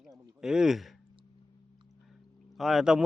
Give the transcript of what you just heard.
เออ ต้อง